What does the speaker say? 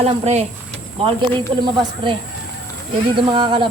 Alam, pre. Bawal ka dito lumabas, pre. Hindi dito makakalabas.